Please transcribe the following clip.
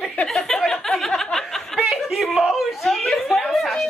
Big emoji.